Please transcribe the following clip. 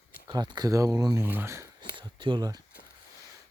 Katkıda bulunuyorlar. Satıyorlar.